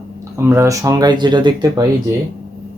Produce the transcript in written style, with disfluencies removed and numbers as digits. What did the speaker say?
আমরা সংজ্ঞায় যেটা দেখতে পাই যে